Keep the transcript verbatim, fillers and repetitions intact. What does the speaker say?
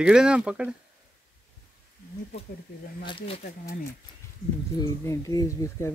इकडे ना पकड. मी पकडते पण माझं येता का नाही, म्हणजे ड्रेस बीस काय.